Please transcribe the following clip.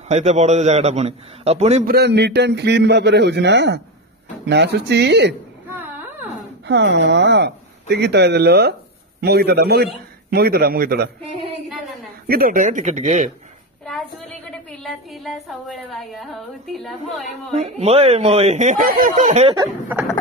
ଏତେ ବଡ ଜାଗାଟା ପୁଣି, ଆଉ ପୁଣି ପୁରା neat and clean ଭାବରେ ହଉଛି ନା? ନା ଆସୁଛି? ହଁ, ଟିକେ ଗୀତ ଗାଇଦେଲ। ମୋ ଗୀତଟା, ମୋ ଗୀତଟା, ମୋ ଗୀତଟା, ଗୀତଟା ଟିକେ ଟିକେ। ରାଜ ବୋଲି ଗୋଟେ ପିଲା ଥିଲା, ସବୁବେଳେ ବାଇଆ ହଉଥିଲା। ମୋଏ ମୋଏ। ମୋଏ ମୋଏ।